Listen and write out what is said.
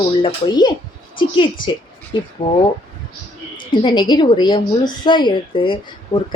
உள்ளே போய் சிக்கிடுச்சு. இப்போது இந்த நெகிழி உரையை முழுசாக எடுத்து ஒரு.